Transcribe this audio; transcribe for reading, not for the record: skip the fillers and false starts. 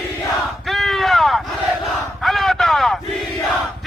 Zia, Khaleda.